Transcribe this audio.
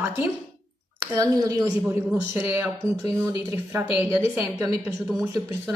Ognuno di noi si può riconoscere appunto in uno dei tre fratelli. Ad esempio, a me è piaciuto molto il personaggio.